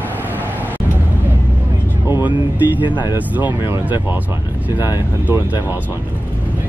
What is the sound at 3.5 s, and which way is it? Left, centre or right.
Speech, right.